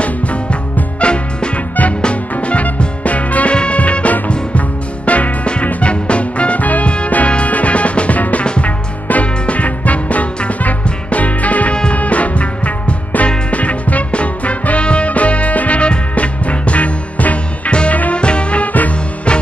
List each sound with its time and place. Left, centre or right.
0.0 s music: left
18.2 s music: left
18.7 s music: left